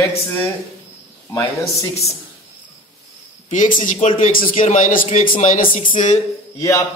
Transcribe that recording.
X minus 6, px is equal to x square minus 2x minus 6, ये आपका।